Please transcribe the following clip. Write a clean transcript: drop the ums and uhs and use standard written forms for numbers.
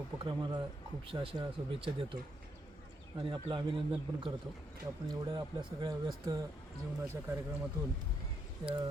उपक्रमाला खूपशा अशा शुभेच्छा देतो आणि आपलं अभिनंदन पण करतो की आपण एवढ्या आपल्या सगळ्या व्यस्त जीवनाच्या कार्यक्रमातून या.